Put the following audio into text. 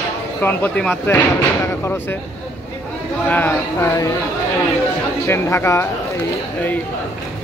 Ton প্রতি মাত্র 1100 টাকা খরচে ট্রেন ঢাকা এই।